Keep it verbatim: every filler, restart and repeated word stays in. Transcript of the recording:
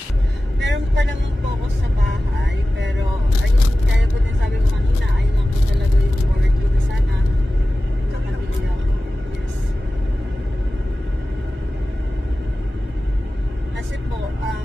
Meron pa naman po ako sa bahay, pero ayun, kaya po din sabi ko kanina, ayun lang po talaga yung worry ko na sana makabili ako. Yes. Kasi po, ah,